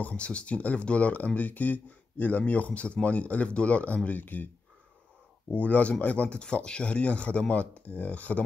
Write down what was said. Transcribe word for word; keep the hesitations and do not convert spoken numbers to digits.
وخمسة وستين ألف دولار أمريكي إلى مئة وخمسة وثمانين ألف دولار أمريكي. ولازم أيضا تدفع شهريا خدمات خدمات.